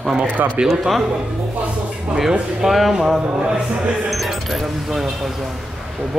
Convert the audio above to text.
Mas o cabelo tá... Meu pai amado, mano. Pega a visão aí, rapaziada. Ficou bom?